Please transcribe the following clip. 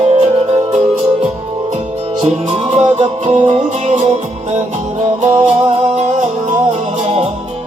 ചെമ്പകപ്പൂവിനൊത്ത നിറമാ.